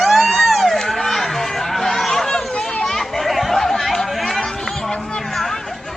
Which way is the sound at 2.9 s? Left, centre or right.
Centre.